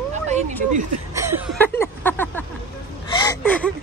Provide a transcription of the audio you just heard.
Apa ini?